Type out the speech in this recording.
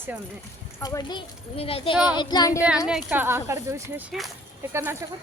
ఉంది. కాబట్టి మీకైతే ఎట్లాంటి సో మిగతా అన్నీ అక్కడ చూసేసి ఇక్కడ నచ్చకపోతే.